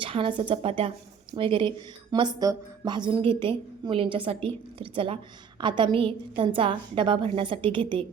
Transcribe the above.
छान असं चपात्या वगैरे मस्त भाजून घेते मुलींच्यासाठी. तर चला आता मी त्यांचा डबा भरण्यासाठी घेते.